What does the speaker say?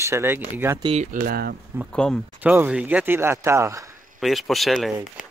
שלג, הגעתי למקום. טוב, הגעתי לאתר, ויש פה שלג.